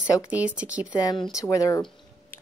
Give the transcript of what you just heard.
Soak these to keep them to where they're